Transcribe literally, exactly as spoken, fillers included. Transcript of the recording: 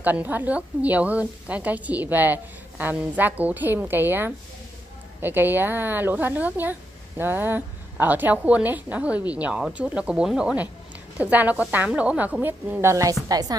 Cần thoát nước nhiều hơn, các các chị về um, gia cố thêm cái cái cái lỗ thoát nước nhá. Nó ở theo khuôn ấy, nó hơi bị nhỏ một chút, nó có bốn lỗ này. Thực ra nó có tám lỗ mà không biết đợt này tại sao.